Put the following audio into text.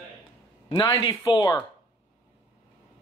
94.